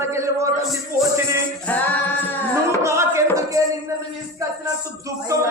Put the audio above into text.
వెళ్ళిపోతుంది పోతిని. నువ్వు నాకెందుకే నిన్ను తీసుకొచ్చినట్టు దుఃఖం.